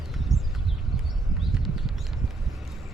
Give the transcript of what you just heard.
(no speech)